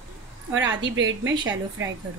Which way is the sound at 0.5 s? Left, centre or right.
Right.